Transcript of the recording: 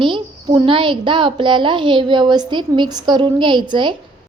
आणि पुन्हा एकदा आपल्याला हे व्यवस्थित मिक्स करून घ्यायचं आहे.